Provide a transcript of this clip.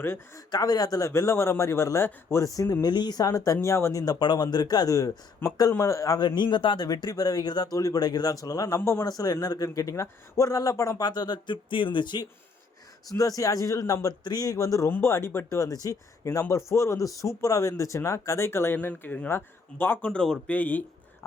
காவேரி ஆற்றுல வெள்ளம் வர மாதிரி வரல, ஒரு சின்ன மெலிசான தண்ணியாக வந்து இந்த படம் வந்திருக்கு. அது மக்கள் ஆக நீங்கள் தான் அதை வெற்றி பெற வைக்கிறதா தோல்வி பெற வைக்கிறதான்னு சொல்லலாம். நம்ம மனசில் என்ன இருக்குன்னு கேட்டிங்கன்னா, ஒரு நல்ல படம் பார்த்தா திருப்தி இருந்துச்சு. சுந்தர்சி as usual number 3க்கு வந்து ரொம்ப அடிபட்டு வந்துச்சு. நம்பர் 4 வந்து சூப்பராகவே இருந்துச்சுன்னா, கதைக்களம் என்னன்னு கேட்டிங்கன்னா, பாக்குன்ற ஒரு பேய்.